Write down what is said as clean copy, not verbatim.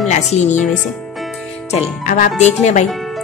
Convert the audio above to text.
लासली नहीं है वैसे। चले अब आप देख लें भाई।